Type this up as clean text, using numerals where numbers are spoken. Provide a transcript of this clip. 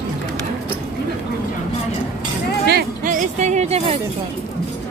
Hey, stay here, Jefferson.